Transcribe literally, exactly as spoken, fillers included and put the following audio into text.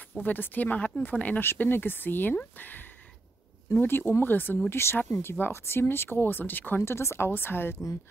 Wo wir das Thema hatten, von einer Spinne gesehen. Nur die Umrisse, nur die Schatten, die war auch ziemlich groß und ich konnte das aushalten.